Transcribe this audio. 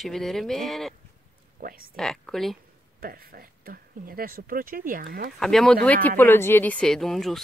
Ci vedere bene. Questi. Eccoli. Perfetto. Quindi adesso procediamo. Abbiamo due tipologie di sedum, giusto?